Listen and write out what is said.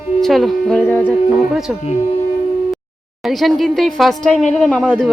চলো ঘরে যাওয়া যাক। নমো করেছো? রিশান কিন্তু এই ফার্স্ট টাইম এলো তার মামা দাদু।